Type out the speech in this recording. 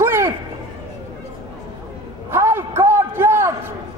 Chief High Court judge.